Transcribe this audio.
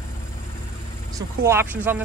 Some cool options on this.